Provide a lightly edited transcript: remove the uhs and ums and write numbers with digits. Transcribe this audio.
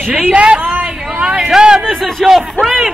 Sheep? Yes. John, this is your friend.